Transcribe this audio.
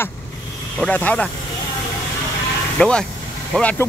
Tháo ra, tháo ra. Đúng rồi, tháo ra trung.